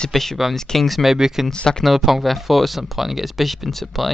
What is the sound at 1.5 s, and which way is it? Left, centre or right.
Speech, left.